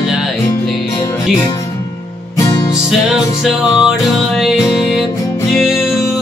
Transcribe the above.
Lightly G. Some sort of you.